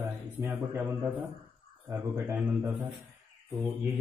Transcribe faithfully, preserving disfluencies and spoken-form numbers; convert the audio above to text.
है। इसमें आपका क्या बनता था, कार्बोकैटायन बनता था। तो ये।